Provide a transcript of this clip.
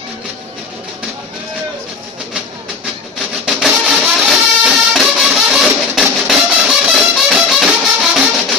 (no speech)